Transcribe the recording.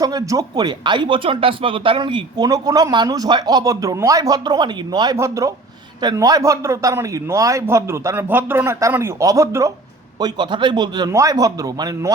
সঙ্গে যোগ করে আই বচন ট্রান্সফার করে, তার মানে কি কোনো কোনো মানুষ হয় অভদ্র, নয় ভদ্র মানে কি নয় ভদ্র, তাই নয় ভদ্র তার মানে কি নয় ভদ্র, তার মানে ভদ্র নয়, তার মানে কি অভদ্র। ওই কথাটাই বলতে চাই, নয় ভদ্র মানে নয়।